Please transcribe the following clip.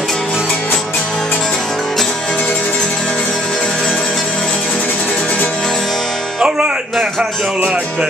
All right, now, how'd y'all like that?